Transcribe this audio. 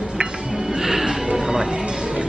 อร่อย